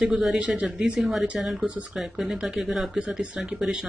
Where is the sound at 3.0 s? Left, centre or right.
Right.